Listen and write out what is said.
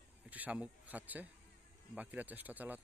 একটি শামুক খাচ্ছে, বাকিরা চেষ্টা চালাচ্ছে।